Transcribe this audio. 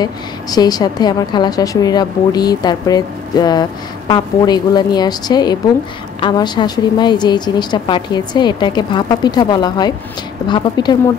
সেই সাথে আমার খালা শাশুড়িরা বড়ি, তারপরে পাঁপড় এগুলো নিয়ে আসছে। এবং আমার শাশুড়ি মা এই যে এই জিনিসটা পাঠিয়েছে, এটাকে ভাপা পিঠা বলা হয়। তো ভাপা পিঠার মধ্যে।